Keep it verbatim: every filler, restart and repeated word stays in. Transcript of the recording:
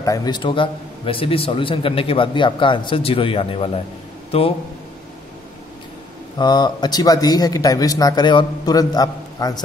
Time waste होगा। वैसे भी सॉल्यूशन करने के बाद भी आपका आंसर जीरो ही आने वाला है। तो आ, अच्छी बात यही है कि टाइम वेस्ट ना करें और तुरंत आप आंसर।